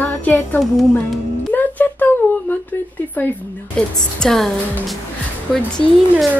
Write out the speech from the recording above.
Not yet a woman. Not yet a woman. 25 na. It's time for dinner.